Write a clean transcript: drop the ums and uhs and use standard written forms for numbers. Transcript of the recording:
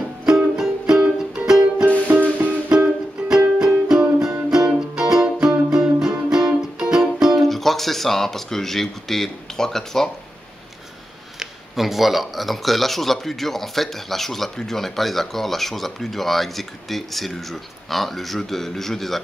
Je crois que c'est ça, hein, parce que j'ai écouté 3-4 fois. Donc voilà. Donc la chose la plus dure, en fait, la chose la plus dure n'est pas les accords, la chose la plus dure à exécuter, c'est le jeu. Hein, le jeu des accords.